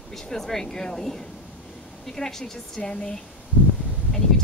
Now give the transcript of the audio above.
Which feels very girly. You can actually just stand there and you could